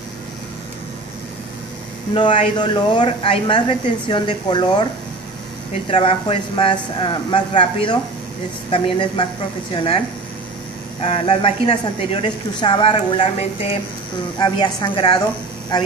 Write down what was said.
No hay dolor, hay más retención de color, el trabajo es más rápido, también es más profesional. Las máquinas anteriores que usaba regularmente había sangrado.